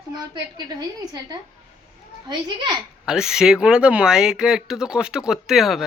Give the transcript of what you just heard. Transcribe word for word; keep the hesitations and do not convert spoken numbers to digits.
তোমার পেট কেটে হয়েছে নাকি ছেলেটা? হয়েছে কে? আরে সে কোনো তো মায়েকে একটু তো কষ্ট করতেই হবে।